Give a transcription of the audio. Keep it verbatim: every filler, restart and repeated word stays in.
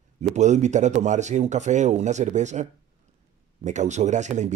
¿Lo puedo invitar a tomarse un café o una cerveza? Me causó gracia la invitación.